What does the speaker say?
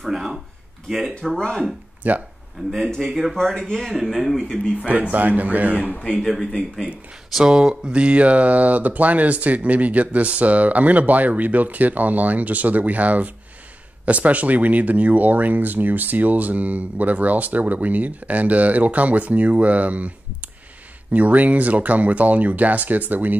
For now, get it to run. Yeah. And then take it apart again, and then we could be fancy and pretty and paint everything pink. So the plan is to maybe get this. I'm going to buy a rebuild kit online just so that we have, especially we need the new O-rings, new seals, and whatever else there, what we need. And it'll come with new rings. It'll come with all new gaskets that we need.